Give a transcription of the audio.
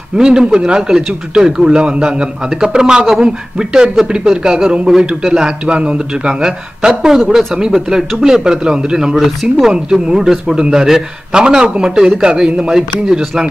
மீண்டும் கொஞ்ச நாள் கழிச்சு ட்விட்டருக்கு உள்ள வந்தாங்க. அதுக்கப்புறமாகவும் விட்ட இடத்தை பிடிப்பதற்காக ரொம்பவே ட்விட்டர்ல ஆக்டிவா வந்துட்டு இருக்காங்க. தற்பொழுது கூட சமீபத்தில் ட்ரிபிள் ஏ படத்துல வந்துட்டு நம்மளோட சிம்பு வந்துட்டு முழு ட்ரெஸ் போட்டிருந்தாரு. தமன்னாவுக்கு மட்டும் எதுக்காக இந்த மாதிரி கீஞ்ச ட்ரெஸ்லாம்